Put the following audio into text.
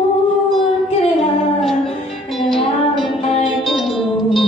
Que le da en el alma y que.